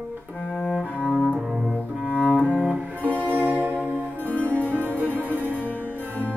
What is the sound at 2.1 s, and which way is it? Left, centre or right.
Cello, right.